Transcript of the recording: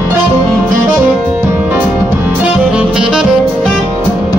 (no speech)